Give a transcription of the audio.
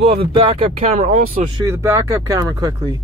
We'll have the backup camera also. Show you the backup camera quickly.